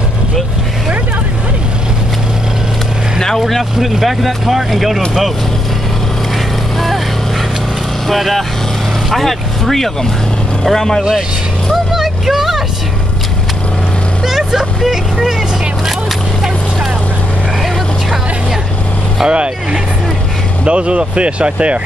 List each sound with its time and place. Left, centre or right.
3.2 s speech: centre
8.1 s speech: centre
11.7 s vehicle: centre
14.2 s vehicle: centre
19.2 s speech: right